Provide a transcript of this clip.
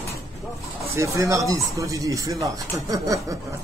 C'est flemmardise, comme tu dis, flemmard.